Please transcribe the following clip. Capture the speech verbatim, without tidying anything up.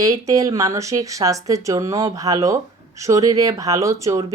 এই তেল মানসিক স্বাস্থ্যের জন্য ভালো, শরীরে ভালো চর্বি।